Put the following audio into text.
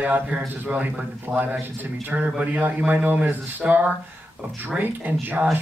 Oddparents as well. He played the live-action Timmy Turner, but you might know him as the star of Drake and Josh.